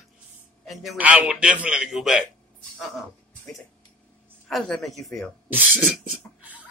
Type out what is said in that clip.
And then we I will definitely go back. Uh-uh. We say, how does that make you feel?